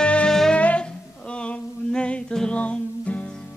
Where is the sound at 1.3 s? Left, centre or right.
Left.